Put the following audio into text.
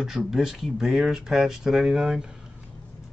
Trubisky Bears patch to 99.